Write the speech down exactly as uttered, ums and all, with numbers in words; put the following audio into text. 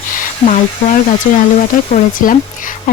মালপোয়া আর গাজরের হালুয়াটাই করেছিলাম। আর।